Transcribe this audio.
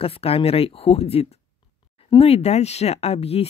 с камерой ходит. Ну и дальше объясню.